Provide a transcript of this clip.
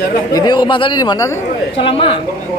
Jadi rumah tadi di mana sih? Selama.